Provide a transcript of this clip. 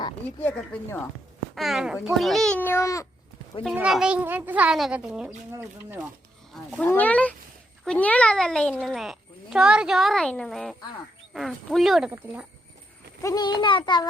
തീറ്റയൊക്കെ തിന്നുവോ? ആ, പുല്ല് തിന്നും. പിന്നെ നല്ല ഇങ്ങനത്തെ സാധനമൊക്കെ തിന്നും. കുഞ്ഞുങ്ങൾ തിന്നുവോ? കുഞ്ഞുങ്ങളതല്ല തിന്നുന്നേ, ചോറാ തിന്നുന്നേ. ആണോ? ആ, പുല്ല് കൊടുക്കത്തില്ല. പിന്നെ ഇതിനകത്ത്.